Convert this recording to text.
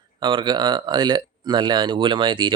അവർക്ക് അതിൽ നല്ല അനുകൂലമായ.